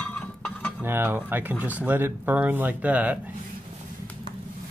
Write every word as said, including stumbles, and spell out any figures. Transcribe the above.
Now I can just let it burn like that.